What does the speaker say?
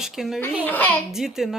Нові, діти.